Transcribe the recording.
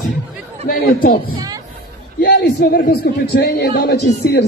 Meni je top. Jeli smo vrhunsko pečenje, domaći sir.